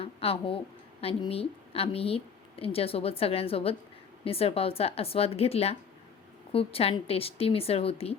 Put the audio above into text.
आहो आणि मी, आम्हीही त्यांच्यासोबत सगळ्यांसोबत मिसळपावचा आस्वाद घेतला. खूप छान टेस्टी मिसळ होती.